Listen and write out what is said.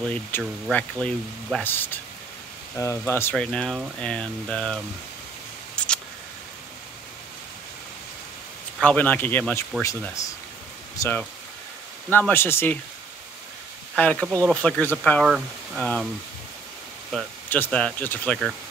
Directly west of us right now, and it's probably not gonna get much worse than this. So not much to see. Had a couple little flickers of power, but just that, just a flicker.